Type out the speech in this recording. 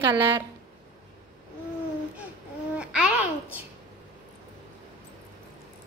Colour? Orange.